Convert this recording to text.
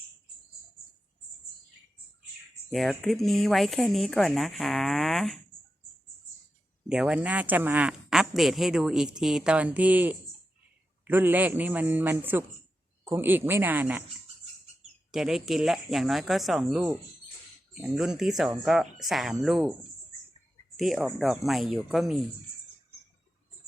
เดี๋ยวคลิปนี้ไว้แค่นี้ก่อนนะคะ เดี๋ยววันหน้าจะมาอัปเดตให้ดูอีกทีตอนที่ รุ่นแรกนี้มันสุกคงอีกไม่นานน่ะ จะได้กินและอย่างน้อยก็2 ลูก อย่างรุ่นที่สองก็3 ลูก ที่ออกดอกใหม่อยู่ก็มี